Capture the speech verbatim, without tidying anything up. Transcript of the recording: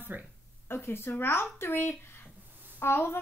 Three. Okay, so round three, all of them.